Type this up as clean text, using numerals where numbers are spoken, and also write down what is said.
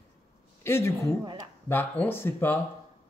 Et du coup, Voilà. Bah, on sait pas.